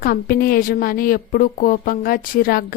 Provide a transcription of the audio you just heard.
Company యజమాని ఎప్పుడూ కోపంగా, చిరాగ్గా.